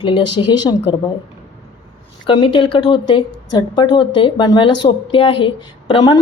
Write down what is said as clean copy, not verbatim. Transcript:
असे हे शंकरपाळे कमी तेलकट होते, झटपट होते, बनवायला सोपे आहे. प्रमाण.